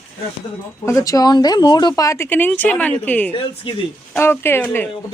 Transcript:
ఒక చూడండి, 3.25 నుంచి మనకి. సేల్స్ ఇది. ఓకే. ఒక.